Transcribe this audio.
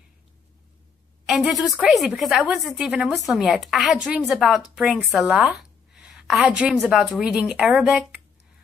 And it was crazy because I wasn't even a Muslim yet. I had dreams about praying Salah. I had dreams about reading Arabic.